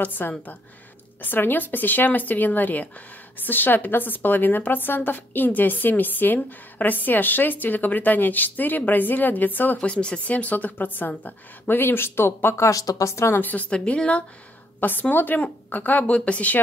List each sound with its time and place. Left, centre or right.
0.0 s a woman's voice: left
9.8 s a woman's voice: centre; by 12.7 s left
12.7 s a woman's voice: left
13.1 s speech: left
13.4 s a woman's voice: left
13.7 s a woman's voice: centre
14.8 s a woman's voice: left